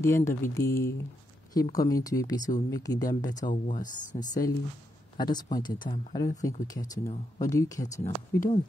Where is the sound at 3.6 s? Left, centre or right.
Left.